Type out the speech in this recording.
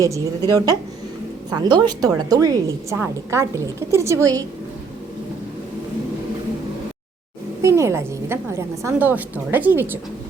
ജീവിതത്തിലോട്ട് സന്തോഷത്തോടെ തുള്ളി ചാടി കാട്ടിലേക്ക് തിരിച്ചുപോയി. പിന്നെയുള്ള ജീവിതം അവരങ്ങ് സന്തോഷത്തോടെ ജീവിച്ചു.